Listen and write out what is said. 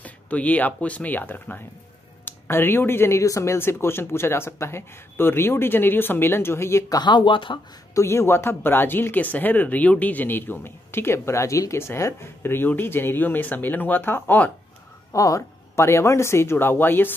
तो ये आपको इसमें याद रखना है। रियो डी जेनेरियो सम्मेलन से क्वेश्चन पूछा जा सकता है। तो रियो डी जेनेरियो सम्मेलन जो है ये कहाँ हुआ था? तो ये हुआ था ब्राजील के शहर रियो डी जेनेरियो में। ठीक है, ब्राजील के शहर रियो डी जेनेरियो में सम्मेलन हुआ था और पर्यावरण से जुड़ा हुआ ये